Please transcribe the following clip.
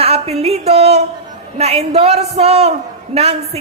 Apelyido na endorso ng